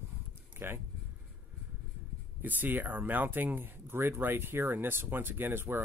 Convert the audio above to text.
Okay. You see our mounting grid right here, and this once again is where